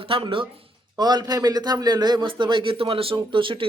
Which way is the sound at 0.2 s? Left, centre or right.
Right.